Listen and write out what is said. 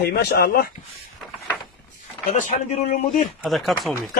ما شاء الله. هذا شحال نديروا له المدير؟ هذا 400.